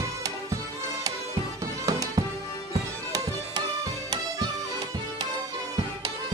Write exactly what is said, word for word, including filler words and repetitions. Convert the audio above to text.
(no speech)